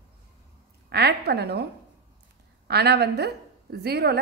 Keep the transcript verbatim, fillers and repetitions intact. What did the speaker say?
Add பண்ணணும், ஆனால் வந்து ஜீரோவில்.